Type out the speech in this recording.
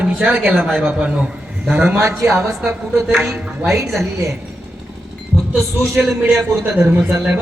विचार केला मायबापांनो, धर्माची अवस्था कुठंतरी वाईट झालेली आहे. फक्त सोशल मीडिया पुरता धर्म चाललाय.